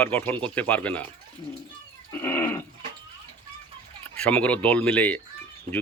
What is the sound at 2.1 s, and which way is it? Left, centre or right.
Speech, centre.